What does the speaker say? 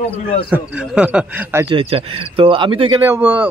আচ্ছা আচ্ছা, তো আমি তো এখানে।